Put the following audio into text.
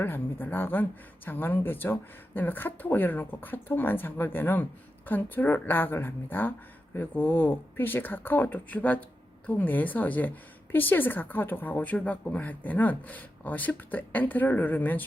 합니다. Lock은 잠그는 게죠. 그다음에 카톡을 열어놓고 카톡만 잠글 때는 Control Lock을 합니다. 그리고 PC 카카오톡 줄바톡 내에서 이제 PC에서 카카오톡하고 줄바꿈을 할 때는 Shift Enter를 누르면.